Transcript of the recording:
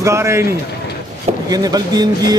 रोजगार है ही नहीं है। लेकिन गलती इनकी।